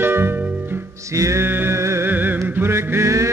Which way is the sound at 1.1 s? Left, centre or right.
Right.